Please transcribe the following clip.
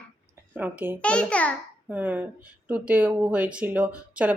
ওকে, বলো। হ্যাঁ, টুতে উ হয়েছিল। চলো।